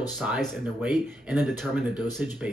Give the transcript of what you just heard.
Size and their weight, and then determine the dosage based.